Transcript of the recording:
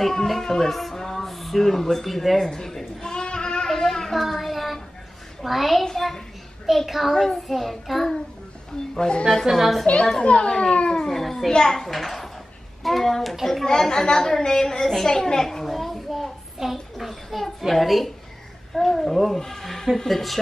Nicholas soon would be there. Why is that they call it Santa? Why did they call it Santa? That's another name for Santa. Saint Nicholas. Yeah. And then another name is Saint Nicholas. Saint Nicholas. Ready? Oh, the